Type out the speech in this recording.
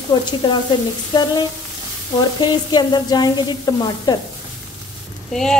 इसको अच्छी तरह से मिक्स कर लें और फिर इसके अंदर जाएंगे जी टमाटर। ते।